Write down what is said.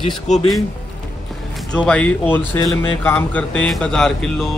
जिसको भी जो भाई होलसेल में काम करते हैं, 1000 किलो।